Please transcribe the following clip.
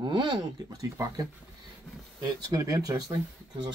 Get my teeth back in. It's going to be interesting because I